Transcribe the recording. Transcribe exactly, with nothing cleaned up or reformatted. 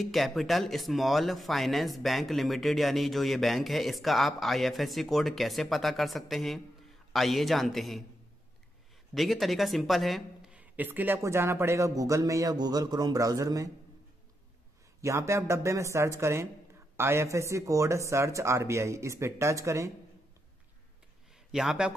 Capital small finance bank limited यानी जो ये बैंक है, इसका आप I F S C code कैसे पता कर सकते हैं, आइए जानते हैं। देखिए तरीका सिंपल है। इसके लिए आपको जाना पड़ेगा गूगल में या Google Chrome browser में। यहाँ पे आप डब्बे में सर्च करें I F S C code search R B I, इस पर टच करें। यहाँ पे आपको।